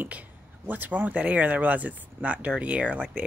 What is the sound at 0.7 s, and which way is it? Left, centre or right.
Speech, right.